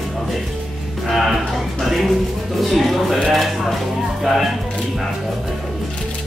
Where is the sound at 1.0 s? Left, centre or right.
Centre.